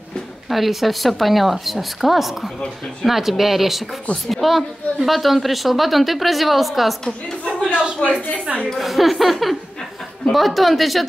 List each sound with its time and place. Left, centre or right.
0.5 s speech: centre
7.7 s a woman's voice: right
8.7 s speech: centre